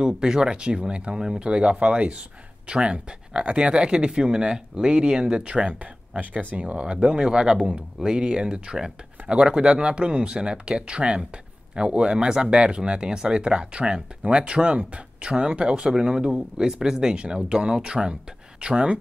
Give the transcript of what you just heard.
Pejorativo, né? Então não é muito legal falar isso. Tramp. Tem até aquele filme, né? Lady and the Tramp. Acho que é assim, A Dama e o Vagabundo. Lady and the Tramp. Agora cuidado na pronúncia, né? Porque é tramp. É mais aberto, né? Tem essa letra A, tramp. Não é Trump. Trump é o sobrenome do ex-presidente, né? O Donald Trump. Trump.